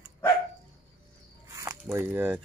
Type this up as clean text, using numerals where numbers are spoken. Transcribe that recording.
Quay.